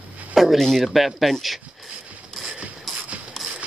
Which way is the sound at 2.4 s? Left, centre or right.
Right.